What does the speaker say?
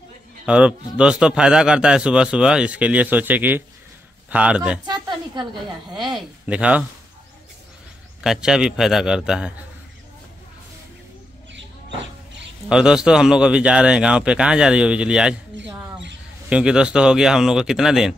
और दोस्तों फायदा करता है सुबह सुबह, इसके लिए सोचे कि फाड़ दें। कच्चा तो निकल गया है, दिखाओ, कच्चा भी फायदा करता है। और दोस्तों हम लोग अभी जा रहे हैं गांव पे। कहाँ जा रही हो बिजली आज? गाँव। क्योंकि दोस्तों हो गया हम लोग को कितना दिन?